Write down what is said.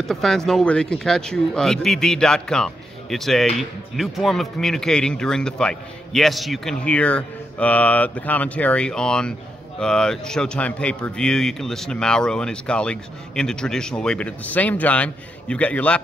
The fans know where they can catch you. PPV.com. It's a new form of communicating during the fight. Yes, you can hear the commentary on Showtime pay-per-view. You can listen to Mauro and his colleagues in the traditional way, but at the same time, you've got your laptop.